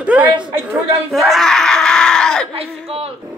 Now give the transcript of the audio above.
I told you I'm bicycle.